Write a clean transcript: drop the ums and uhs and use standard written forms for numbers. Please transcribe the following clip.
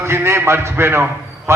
వచ్చింది, మర్చిపోయినాం.